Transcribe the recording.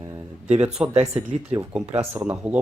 910 літрів компресорна головка.